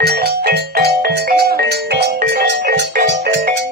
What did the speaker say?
(no speech)